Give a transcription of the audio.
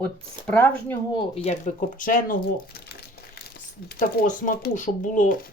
От справжнього, якби копченого такого смаку, щоб було.